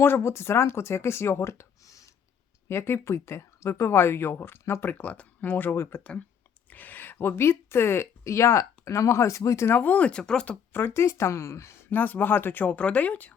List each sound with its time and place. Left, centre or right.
0.2 s speech: left
2.6 s speech: left
4.9 s speech: left
5.7 s speech: left
6.0 s speech: left
6.7 s a woman's voice: left
8.2 s speech: left
9.8 s speech: left
10.7 s speech: left
11.9 s speech: left
12.7 s speech: left